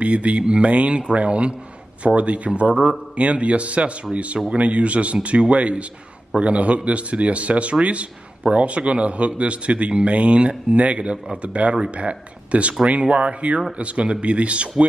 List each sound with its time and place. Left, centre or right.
0.0 s a man's voice: right
0.4 s a man's voice: right